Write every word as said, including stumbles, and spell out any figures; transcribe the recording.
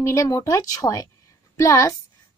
মিলে মোট হয় ছয়, প্লাস।